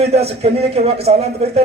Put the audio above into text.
ಇತಿಹಾಸ ಕಲೀಲಿಕ್ಕೆ ಹೋಗಕ್ಕೆ ಸಾಲ ಅಂತ ಬರೀತಾರೆ.